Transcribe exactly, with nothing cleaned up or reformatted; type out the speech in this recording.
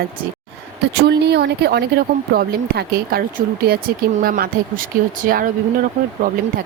তো চুল নিয়ে অনেকের অনেক রকম প্রবলেম থাকে, কারোর চুল উঠে যাচ্ছে কিংবা মাথায় খুশকি হচ্ছে, আরও বিভিন্ন রকমের প্রবলেম থাকে।